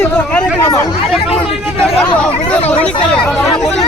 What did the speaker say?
ಕಾರ್ಯಕ್ರಮ.